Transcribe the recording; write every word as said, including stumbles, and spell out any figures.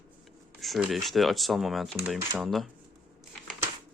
Şöyle işte açısal momentumdayım şu anda.